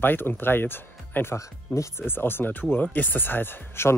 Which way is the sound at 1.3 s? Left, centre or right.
Left.